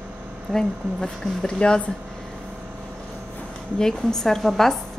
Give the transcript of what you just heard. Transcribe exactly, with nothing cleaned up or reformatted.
Tá vendo como vai ficando brilhosa? E aí conserva bastante.